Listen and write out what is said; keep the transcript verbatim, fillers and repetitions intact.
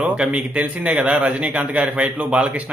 ఇంకా మీకు తెలిసిందే కదా, రజనీకాంత్ గారి ఫైట్లు, బాలకృష్ణ.